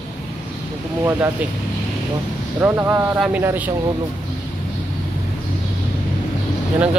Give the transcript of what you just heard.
Yung kumuha dati, no? Pero nakarami na rin siyang hulog. Yan ang